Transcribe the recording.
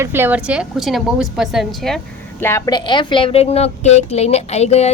Flavour છે, ખુશીને બહુ જ પસંદ છે, એટલે આપણે એ ફ્લેવરિંગનો કેક લઈને આવી ગયા.